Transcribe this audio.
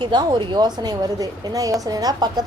தான் ஒரு யோசனை வருது. என்ன யோசனைனா, பக்கத்தில்.